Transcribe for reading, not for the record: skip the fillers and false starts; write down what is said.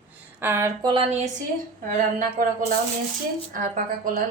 আর কলা নিয়েছি, রান্না করা কলাও নিয়েছি, আর পাকা কলা।